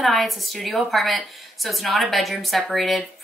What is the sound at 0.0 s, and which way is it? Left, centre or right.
Speech, centre.